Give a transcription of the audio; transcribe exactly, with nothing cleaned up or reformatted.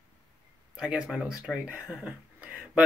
I guess my nose straight. But